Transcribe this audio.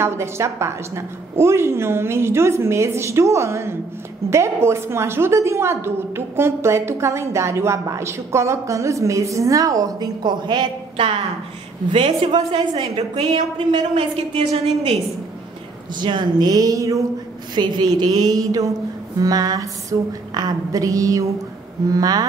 Desta página os nomes dos meses do ano. Depois, com a ajuda de um adulto, complete o calendário abaixo, colocando os meses na ordem correta. Vê se vocês lembram quem é o primeiro mês que tia Janine disse. Janeiro, fevereiro, março, abril, maio.